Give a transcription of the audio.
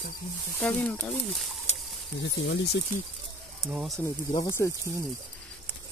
Tá vindo, tá vindo. Jefinho, olha isso aqui. Nossa, nego, grava certinho, nego.